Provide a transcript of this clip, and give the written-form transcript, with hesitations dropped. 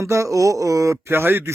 O pH'yı.